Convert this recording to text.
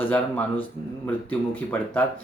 हजार माणूस मृत्युमुखी पडतात.